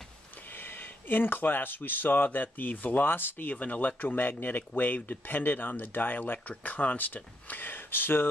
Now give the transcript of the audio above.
In class, we saw that the velocity of an electromagnetic wave depended on the dielectric constant. So